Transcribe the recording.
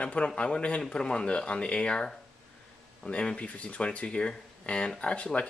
I went ahead and put them on the AR, on the M&P 1522 here, and I actually like